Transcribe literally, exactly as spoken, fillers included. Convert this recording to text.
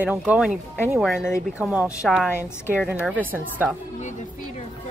They don't go any anywhere, and then they become all shy and scared and nervous and stuff. You need to feed her.